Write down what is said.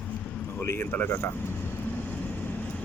Hulihin talaga ka.